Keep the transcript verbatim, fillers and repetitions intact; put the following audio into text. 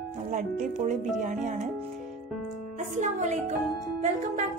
നല്ല അടിപൊളി ബിരിയാണിയാണ്. അസ്സലാമു അലൈക്കും, welcome back.